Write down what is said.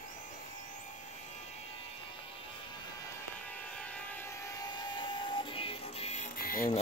And